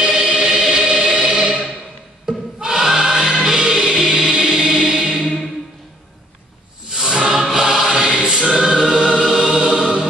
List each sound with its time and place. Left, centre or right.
0.0 s choir: centre
1.0 s music: right
2.2 s choir: centre
6.9 s music: right
7.5 s choir: centre
8.9 s choir: right
9.2 s music: centre